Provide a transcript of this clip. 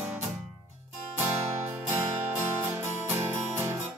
(no speech)